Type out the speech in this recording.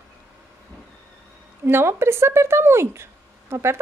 Não precisa apertar muito. Não aperta.